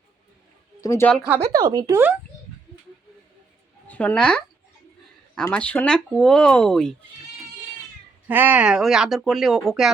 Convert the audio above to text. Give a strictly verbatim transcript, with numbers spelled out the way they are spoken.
তুমি জল খাবে তো মিঠু? সোনা, আমার সোনা কই? হ্যাঁ, ওই আদর করলে ওকে।